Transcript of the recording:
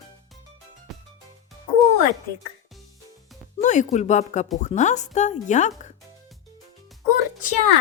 Котик. Ну і кульбабка пухнаста, як Курча.